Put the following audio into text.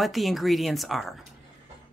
What the ingredients are.